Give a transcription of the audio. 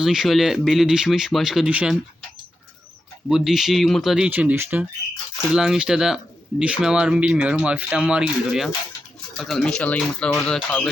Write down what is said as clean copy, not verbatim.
Şöyle beli düşmüş, başka düşen bu dişi yumurtladığı için düştü. Kırlangıçta da düşme var mı bilmiyorum. Hafiften var gibi duruyor. Bakalım inşallah yumurtlar orada da kavga.